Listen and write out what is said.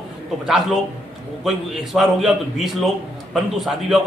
तो 50 लोग, कोई एक्सपायर हो गया तो 20 लोग, परंतु शादी विवाह।